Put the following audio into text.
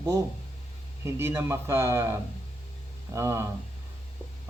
Hindi na maka